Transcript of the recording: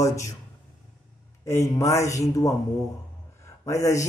Ódio é a imagem do amor. Mas a